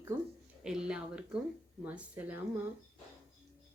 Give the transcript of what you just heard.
എല്ലാവർക്കും മസ്സലാമ.